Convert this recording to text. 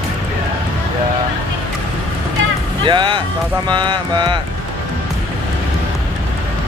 Ya. Ya, sama-sama, Mbak.